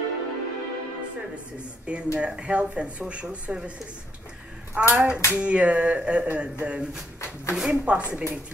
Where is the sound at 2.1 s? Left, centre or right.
Right.